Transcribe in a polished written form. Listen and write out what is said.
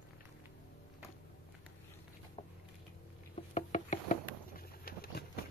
(no speech)